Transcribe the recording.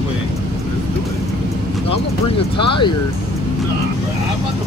Wait, let's do it. I'm gonna bring a tire. Nah, bro, I'm about to